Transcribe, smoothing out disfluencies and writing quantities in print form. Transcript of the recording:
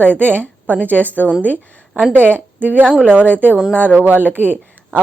అయితే పనిచేస్తూ ఉంది. అంటే దివ్యాంగులు ఎవరైతే ఉన్నారో వాళ్ళకి.